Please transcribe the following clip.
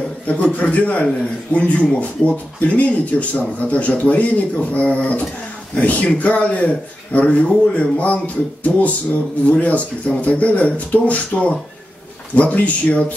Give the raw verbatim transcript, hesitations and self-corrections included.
Такое кардинальное кундюмов от пельменей тех же самых, а также от вареников, от хинкали, равиоли, мант, пос бурятских там и так далее, в том, что в отличие от